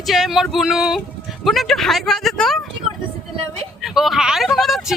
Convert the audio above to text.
যে মোর বুনু, বুনু একটু হাই করে দে তো। কি করতেছি তাহলে আমি? ও হাই করে।